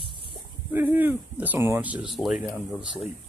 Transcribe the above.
Woohoo! This one wants to just lay down and go to sleep.